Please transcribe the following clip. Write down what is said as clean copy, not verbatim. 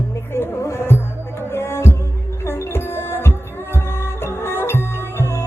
ไม่ขึ้นว่ามันยังหาย